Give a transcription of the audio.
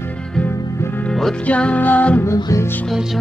O'tganlarni hech qachon.